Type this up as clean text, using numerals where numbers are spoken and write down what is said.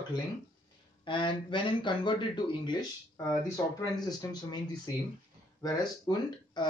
Ling. And when converted to English, the software and the systems remain the same, whereas und